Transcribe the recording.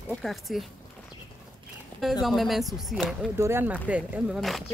Au quartier. Ils ont même un souci. Hein. Oh, Doriane m'appelle. Elle me va m'occuper.